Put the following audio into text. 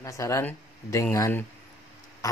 Penasaran dengan